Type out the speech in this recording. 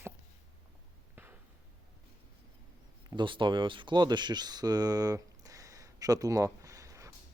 Достав я ось вкладиш із шатуна.